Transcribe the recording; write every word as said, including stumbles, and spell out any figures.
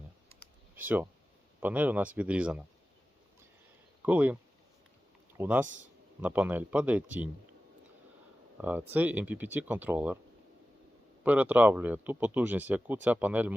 Все, панель у нас відрізана. Коли у нас на панель падає тінь, а, цей M P P T контролер перетравлює ту потужність, яку ця панель.